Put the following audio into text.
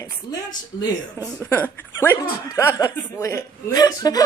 Lynch lives. Lynch does live. Lynch.